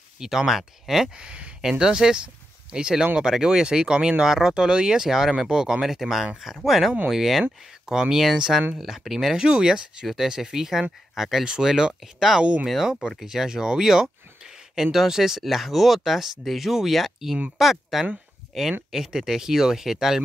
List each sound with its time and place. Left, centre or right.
0.2 s speech: centre
1.2 s speech: right
1.6 s speech: centre
8.7 s speech: centre